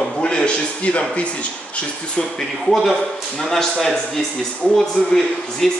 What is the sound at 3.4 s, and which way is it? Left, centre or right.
Speech, centre.